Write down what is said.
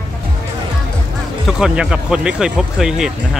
ทุกคนยังกับคนไม่เคยพบเคยเห็นนะฮะ